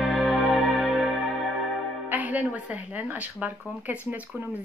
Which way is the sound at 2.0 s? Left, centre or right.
Right.